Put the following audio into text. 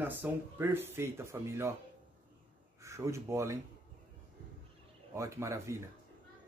Combinação perfeita, família, ó. Show de bola, hein? Ó que maravilha.